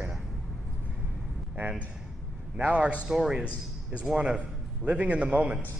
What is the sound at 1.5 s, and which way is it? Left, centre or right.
A man's voice, right.